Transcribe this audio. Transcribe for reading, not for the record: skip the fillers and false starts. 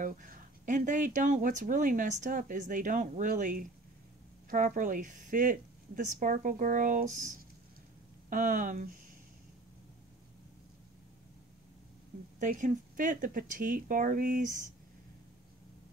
And they don't, what's really messed up is they don't really properly fit the Sparkle Girls. They can fit the petite Barbies.